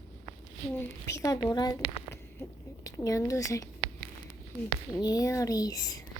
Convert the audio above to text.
피가 노란 연두색. 유리스.